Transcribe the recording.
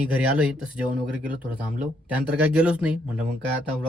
मी घरी आलोय, तसं जेवण वगैरे केलं, थोडं थांबलो. त्यानंतर काय गेलोच नाही. म्हणलं मग काय आता.